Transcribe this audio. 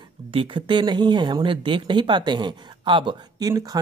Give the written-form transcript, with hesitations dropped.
दिखते नहीं हैं, हम उन्हें देख नहीं पाते हैं। अब इन